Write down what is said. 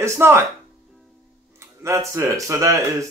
It's not. That's it. So that is